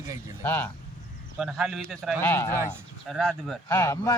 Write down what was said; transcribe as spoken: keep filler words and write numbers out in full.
हा. पण हलवीतच राहायचं हा, रातभर. हा मग.